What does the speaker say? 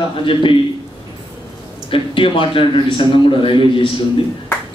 అని చెప్పి గట్టిగా మాట్లాడినటువంటి సంఘం కూడా రైల్వే జేఏసీలో ఉంది.